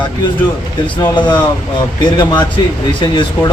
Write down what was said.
Accused తెలిసిన వాళ్ళ పేరుగా మార్చి రిజిస్ట్రేషన్ చేసుకోవడం.